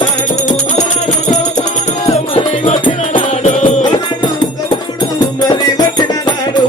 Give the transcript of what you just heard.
నాడు, అలనాడు గౌతుడు మరి కొట్టిన నాడు.